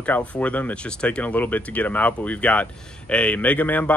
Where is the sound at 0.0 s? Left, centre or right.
Centre.